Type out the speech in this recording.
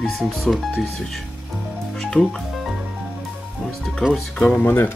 800 тисяч штук. Ось така ось цікава монетка.